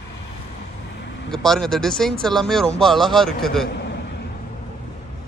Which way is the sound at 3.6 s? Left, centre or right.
Left.